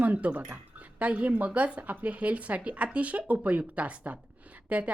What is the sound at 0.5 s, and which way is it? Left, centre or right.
A woman's voice, right.